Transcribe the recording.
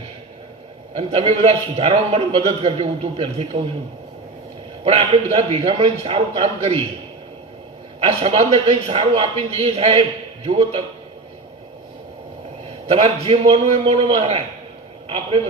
અને તમે બધા સુધારવા માટે મદદ કરજો, હું તો પહેલથી કહું છું. પણ આપણે બધા ભેગા મળીને સારું કામ કરીએ, આ સમાજને કંઈક સારું આપીને જઈએ. સાહેબ, જુઓ, તમારે જે માનવું એ માનો મહારાજ, આપણે.